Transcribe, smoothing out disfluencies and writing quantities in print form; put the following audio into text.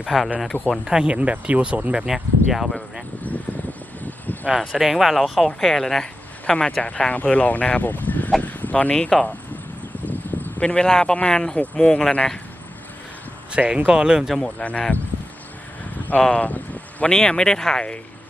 ภาพแล้วนะทุกคน ถ้าเห็นแบบทิวสนแบบเนี้ย ยาวไปแบบเนี้ย แสดงว่าเราเข้าแพร่แล้วนะ ถ้ามาจากทางอำเภอลองนะครับผม ตอนนี้ก็ เป็นเวลาประมาณ6 โมงแล้วนะ แสงก็เริ่มจะหมดแล้วนะครับ วันนี้ไม่ได้ถ่าย